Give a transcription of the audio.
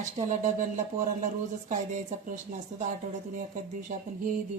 नाश्त्याला डब्यांना पोरांना रोजच काय द्यायचा प्रश्न असतो, तर आठवड्यातून एखाद दिवशी आपण हेही देऊ.